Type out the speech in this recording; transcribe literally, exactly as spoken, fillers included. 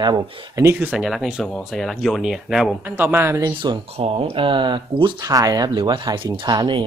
นะครับผมอันนี้คือสัญลักษณ์ในส่วนของสัญลักษณ์โยเนียนะครับผมอันต่อมาเป็นในส่วนของเอ่อ goods tile นะครับหรือว่า tile สินค้านั่นเอง